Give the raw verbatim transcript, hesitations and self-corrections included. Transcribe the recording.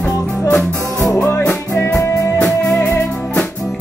細くおいで。